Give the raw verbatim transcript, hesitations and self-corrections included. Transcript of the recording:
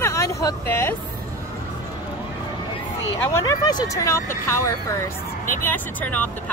I'm gonna unhook this. Let's see. I wonder if I should turn off the power first. Maybe I should turn off the power.